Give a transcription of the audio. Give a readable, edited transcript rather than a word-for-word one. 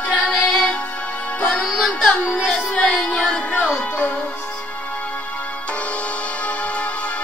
Otra vez, con un montón de sueños rotos.